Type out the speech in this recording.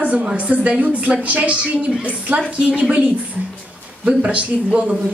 Разума создают сладчайшие сладкие небылицы. Вы прошли в голову.